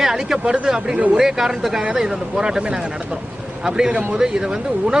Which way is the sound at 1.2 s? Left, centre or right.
Centre.